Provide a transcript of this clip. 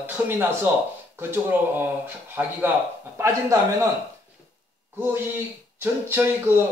틈이 나서 그쪽으로 화기가 빠진다면은 그 이 전체의 그